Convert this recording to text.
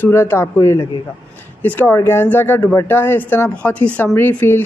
खूबसूरत आपको ये लगेगा। इसका ऑर्गेन्जा का दुपट्टा है, इस तरह बहुत ही समरी फील।